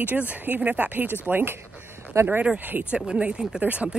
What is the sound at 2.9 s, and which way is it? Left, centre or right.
Speech, centre.